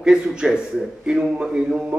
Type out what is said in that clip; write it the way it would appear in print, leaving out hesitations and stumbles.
Che successe? In un